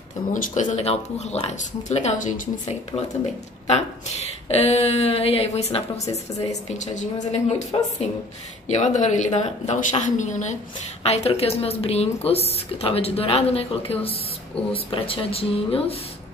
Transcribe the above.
Tem um monte de coisa legal por lá. Isso é muito legal, gente. Me segue por lá também, tá? E aí eu vou ensinar pra vocês a fazer esse penteadinho, mas ele é muito facinho. E eu adoro, ele dá um charminho, né? Aí troquei os meus brincos, que eu tava de dourado, né? Coloquei os prateadinhos.